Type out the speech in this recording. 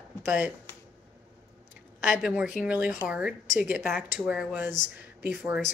But I've been working really hard to get back to where I was before.